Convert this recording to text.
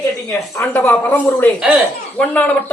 கேட்டீங்க. ஆண்டவா பரம்பொருளே, ஒன்னானவட்ட.